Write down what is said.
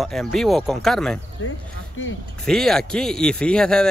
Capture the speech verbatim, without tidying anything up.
En vivo con Carmen. Sí, aquí. Sí, aquí. Y fíjese.